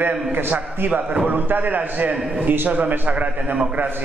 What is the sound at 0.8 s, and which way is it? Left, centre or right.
A man's voice, right.